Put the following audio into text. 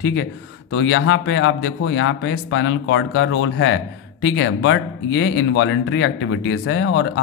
ठीक है, तो यहाँ पे आप देखो, यहाँ पे स्पाइनल कॉर्ड का रोल है, ठीक है, बट ये इनवॉलेंट्री एक्टिविटीज़ है और।